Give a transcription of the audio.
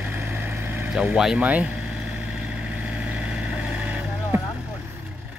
จะไหวไหม